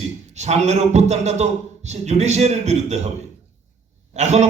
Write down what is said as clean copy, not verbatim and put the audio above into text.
সামনের অভ্যুত্থানটা তো জুডিশিয়ারির বিরুদ্ধে হবে। এখনো।